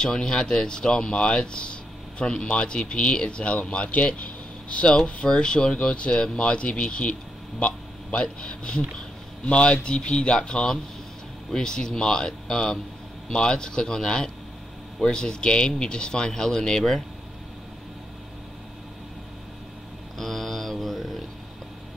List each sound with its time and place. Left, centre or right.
0.0 s speech: centre
7.6 s a sound: left
8.4 s speech: left
20.2 s mantra: centre